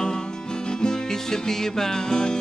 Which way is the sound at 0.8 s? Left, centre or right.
Centre.